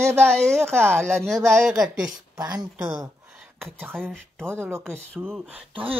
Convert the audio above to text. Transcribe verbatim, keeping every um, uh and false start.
Nueva era, la nueva era de espanto, que trae todo lo que su, todo.